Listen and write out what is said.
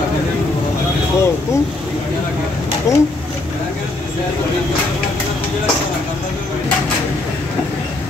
کون؟ توں؟ توں؟